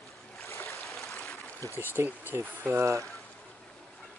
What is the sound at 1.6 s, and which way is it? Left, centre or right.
Speech, left.